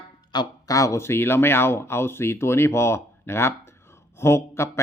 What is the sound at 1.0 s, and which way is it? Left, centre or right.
Speech, left.